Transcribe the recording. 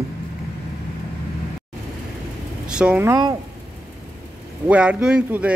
So now we are doing to the